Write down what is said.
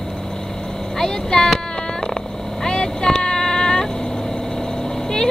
あゆちゃん、あゆちゃん。手。